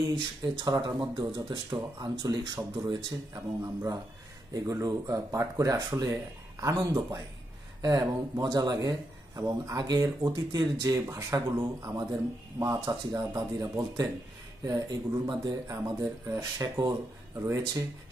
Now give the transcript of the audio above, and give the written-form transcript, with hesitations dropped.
এই ছড়াটার মধ্যেও যথেষ্ট আঞ্চলিক শব্দ রয়েছে এবং আমরা এগুলো পাঠ করে আসলে আনন্দ পাই, হ্যাঁ, এবং মজা লাগে। এবং আগের অতীতের যে ভাষাগুলো আমাদের মা চাচিরা দাদিরা বলতেন, এগুলোর মধ্যে আমাদের শেকড় রয়েছে।